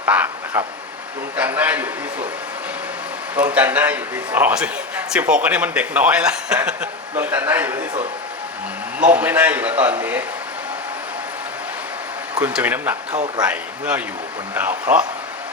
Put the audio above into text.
ต่างๆนะครับ ดวงจันทร์น่าอยู่ที่สุด ดวงจันทร์น่าอยู่ที่สุด อ๋อ16อันนี้มันเด็กน้อยละ นะดวงจันทร์น่าอยู่ที่สุด โลกไม่น่าอยู่แล้วตอนนี้ คุณจะมีน้ำหนักเท่าไหร่เมื่ออยู่บนดาวเคราะห์